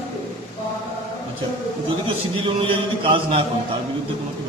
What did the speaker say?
আচ্ছা, যদি কেউ শিডিউল অনুযায়ী যদি কাজ না করে, তার বিরুদ্ধে কোনো কি?